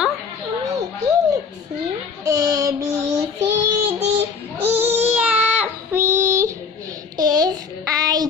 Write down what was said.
A B C D E F G H I.